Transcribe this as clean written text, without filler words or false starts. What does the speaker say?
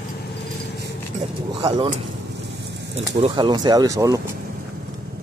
El puro jalón. El puro jalón se abre solo.